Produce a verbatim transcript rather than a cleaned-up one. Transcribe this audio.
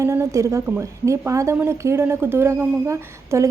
తిరగకుము. నీ పాదమును కీడునకు దూరముగా తొలగి.